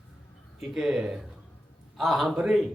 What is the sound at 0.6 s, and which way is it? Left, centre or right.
A man's voice, centre.